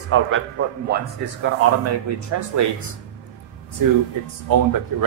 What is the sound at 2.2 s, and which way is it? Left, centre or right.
Speech, right.